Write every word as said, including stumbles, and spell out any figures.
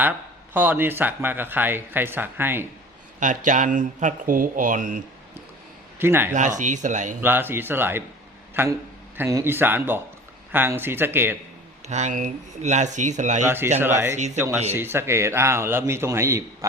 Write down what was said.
พ่อนี่สักมากับใคร ใครสักให้ อาจารย์พระครูอ่อน ที่ไหนพ่อ ราศีสไลย ราศีสไลยทางทางอีสานบอกทางศรีสะเกษ ทางราศีสไลย ราศีสไลย จังหวัดศรีสะเกษอ้าวแล้วมีตรงไหนอีก